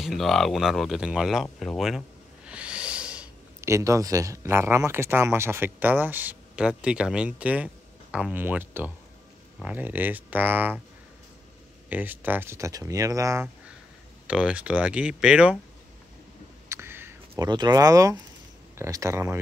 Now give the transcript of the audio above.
Cayendo a algún árbol que tengo al lado, pero bueno. Y entonces, las ramas que estaban más afectadas prácticamente han muerto, ¿vale? Esta, esto está hecho mierda. Todo esto de aquí, pero por otro lado, esta rama.